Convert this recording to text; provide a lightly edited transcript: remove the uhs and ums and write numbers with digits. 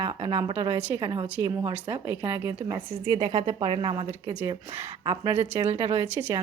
নাম্বারটা রয়েছে এখানে হচ্ছে ইমো হোয়াটসঅ্যাপ, এখানে কিন্তু মেসেজ দিয়ে দেখাতে পারেন আমাদেরকে যে আপনার যে চ্যানেলটা রয়েছে।